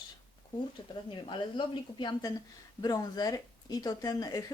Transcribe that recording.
Kurczę, teraz nie wiem, ale z Lovely kupiłam ten bronzer i to ten.